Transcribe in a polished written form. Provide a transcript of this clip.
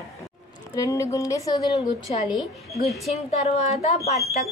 రెండు గుండె సూదులను గుచ్చాలి. గుచ్చిన తర్వాత పట్ట.